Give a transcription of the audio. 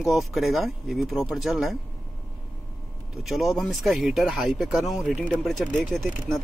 को ऑफ करेगा, ये भी प्रॉपर चल रहा है। तो चलो अब हम इसका हीटर हाई पे कर रहा हूँ, हीटिंग टेम्परेचर देख लेते हैं कितना।